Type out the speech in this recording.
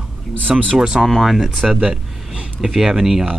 Some source online that said that if you have any